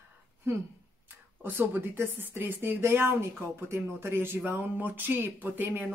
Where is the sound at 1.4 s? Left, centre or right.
Right.